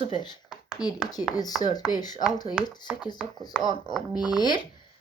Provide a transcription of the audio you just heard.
Super. 1, 2, 3, 4, 5, 6, 7, 8, 9, 10, 11.